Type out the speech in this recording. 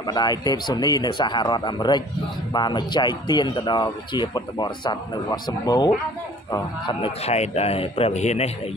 ម្ដាយទេពសុនីនៅសហរដ្ឋអាមេរិក បានមកចែកទានទៅដល់ប្រជាពុទ្ធបរិស័ទនៅវត្តសម្បូរ ស្ថិតនៅខេត្តព្រះវិហារនេះ។